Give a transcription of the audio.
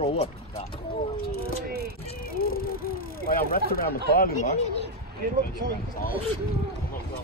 Or what? Mate, I'm wrapped around the piling, mate.